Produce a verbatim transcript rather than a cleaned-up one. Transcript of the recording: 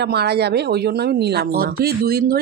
মারা যাবে, ওই জন্য আমি নিলাম না। অদ্রির দুদিন ধরে।